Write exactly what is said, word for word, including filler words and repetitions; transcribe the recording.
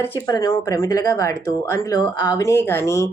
చిప్పలను ప్రమిదలుగా వాడుతూ అందులో ఆవునే గాని.